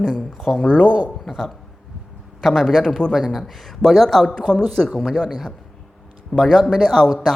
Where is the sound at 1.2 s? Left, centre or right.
Centre.